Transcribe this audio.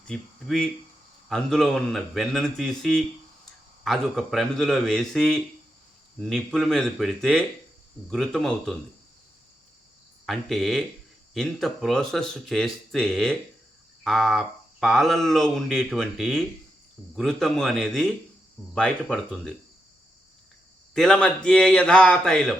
తిప్పి అందులో ఉన్న వెన్నను తీసి అది ఒక ప్రమిదలో వేసి నిప్పుల మీద పెడితే ఘృతం అవుతుంది. అంటే ఇంత ప్రాసెస్ చేస్తే ఆ పాలల్లో ఉండేటువంటి ఘృతము అనేది బయటపడుతుంది. తిలమధ్యే యథా తైలం.